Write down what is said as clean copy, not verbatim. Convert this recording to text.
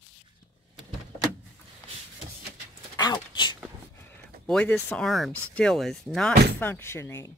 Ouch! Boy, this arm still is not functioning.